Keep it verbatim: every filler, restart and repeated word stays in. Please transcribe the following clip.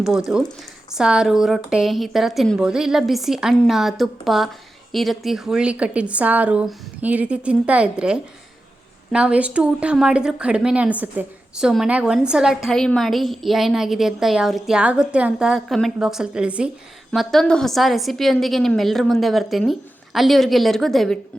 ತಿನ್ಬೋದು. ಸಾರು, ರೊಟ್ಟೆ ಈ ಥರ ತಿನ್ಬೋದು. ಇಲ್ಲ ಬಿಸಿ ಅನ್ನ, ತುಪ್ಪ, ಈ ರೀತಿ ಹುರುಳಿ ಕಟ್ಟಿನ ಸಾರು ಈ ರೀತಿ ತಿಂತಾಯಿದ್ದರೆ ನಾವು ಎಷ್ಟು ಊಟ ಮಾಡಿದರೂ ಕಡಿಮೆನೇ ಅನಿಸುತ್ತೆ. ಸೊ ಮನ್ಯಾಗ ಒಂದು ಸಲ ಟ್ರೈ ಮಾಡಿ ಏನಾಗಿದೆ ಅಂತ, ಯಾವ ರೀತಿ ಆಗುತ್ತೆ ಅಂತ ಕಮೆಂಟ್ ಬಾಕ್ಸಲ್ಲಿ ತಿಳಿಸಿ. ಮತ್ತೊಂದು ಹೊಸ ರೆಸಿಪಿಯೊಂದಿಗೆ ನಿಮ್ಮೆಲ್ಲರ ಮುಂದೆ ಬರ್ತೀನಿ. ಅಲ್ಲಿವರೆಗೂ ಎಲ್ಲರಿಗೂ ದಯವಿಟ್ಟು.